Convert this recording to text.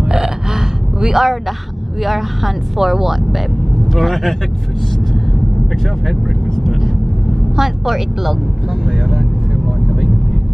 We are hunt for what, babe? Breakfast. Actually, I've had breakfast, but Hunt for itlog. Suddenly I don't feel like I've eaten yet.